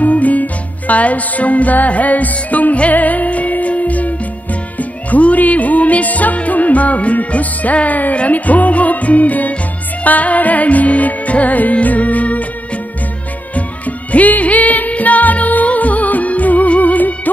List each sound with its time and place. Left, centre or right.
0.0 s music: left
13.6 s music: left